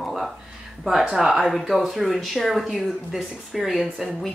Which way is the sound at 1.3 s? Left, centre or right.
Centre.